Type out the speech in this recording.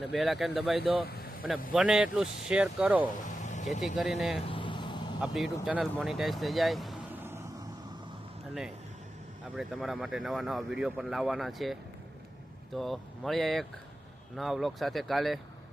અને bell icon દબાવી દો અને બને એટલું શેર કરો, જેથી કરીને આપણી YouTube channel monetise થઈ જાય અને આપણે તમારા માટે નવા નવા વિડીયો પણ લાવવાના છે. તો મળીએ એક નવા વ્લોગ સાથે કાલે.